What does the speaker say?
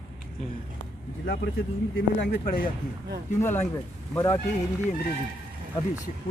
जिला परिषद में तीनों लैंग्वेज पढ़ाई जाती है, तीनों लैंग्वेज, मराठी, हिंदी, अंग्रेजी। अभी।